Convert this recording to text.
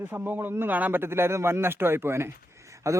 സംഭവങ്ങളൊന്നും കാണാൻ പറ്റത്തില്ലായിരുന്നു, വൻ നഷ്ടമായി പോയനെ. അത്.